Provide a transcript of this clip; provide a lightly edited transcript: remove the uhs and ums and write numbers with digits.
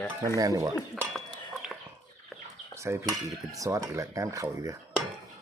มันแม่นอยู่บ่ ใส่พริกอีกเป็นซอสอีกแล้วงานเข่าอีกเลย